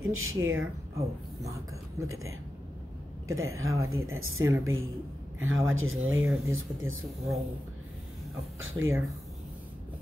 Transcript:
And share. Oh my God, look at that. Look at that, how I did that center bead and how I just layered this with this roll of clear.